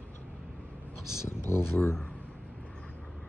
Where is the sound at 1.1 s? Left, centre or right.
Left.